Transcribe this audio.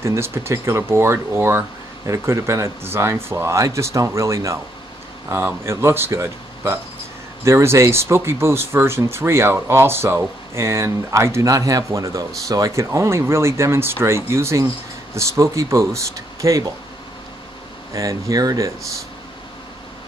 In this particular board, or that it could have been a design flaw. I just don't really know. It looks good, but there is a Spookyboost version 3 out also, and I do not have one of those. So I can only really demonstrate using the Spooky Boost cable. And here it is.